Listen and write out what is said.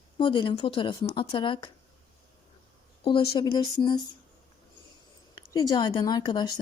Modelin fotoğrafını atarak ulaşabilirsiniz. Rica eden arkadaşlar.